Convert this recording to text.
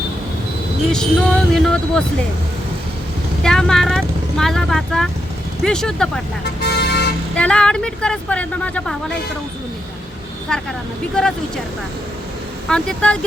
विष्णू विनोद भोसले. त्या मारात माझा भाचा बेशुद्ध पडला. त्याला ॲडमिट करेसपर्यंत माझ्या भावाला इकडं उचलून नेला सरकारांना बिगरच विचारता आणि तिथं.